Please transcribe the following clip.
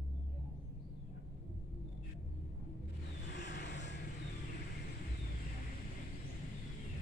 (no speech)